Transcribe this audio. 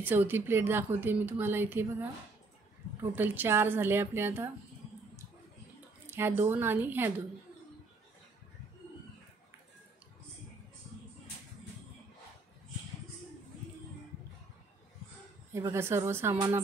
चौथी प्लेट दाखवते मी तुम्हाला इथे बघा. टोटल 4 झाले आपले आता, ह्या 2 आणि ह्या 2. हे बघा सर्व सामान.